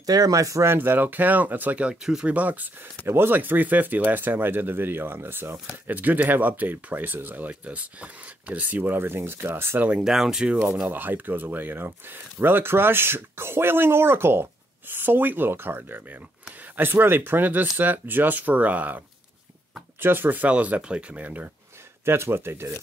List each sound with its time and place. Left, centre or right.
0.0 s speech: right
0.7 s speech: right
9.8 s speech: centre
10.9 s speech: right
22.0 s speech: right